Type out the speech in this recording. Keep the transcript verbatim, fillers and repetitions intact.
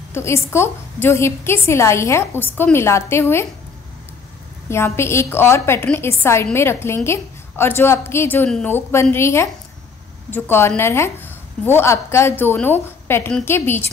तो इसको जो हिप की सिलाई है उसको मिलाते हुए यहाँ पे एक और पैटर्न इस साइड में रख लेंगे और जो आपकी जो नोक बन रही है, जो कॉर्नर है, वो आपका दोनों पैटर्न के बीच।